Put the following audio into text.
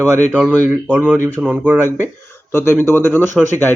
Favourite, all notification on করে রাখবে, তত আমি তোমাদের জন্য সরাসরি গাইড।